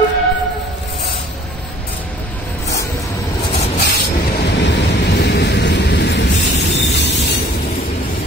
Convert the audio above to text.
(no speech)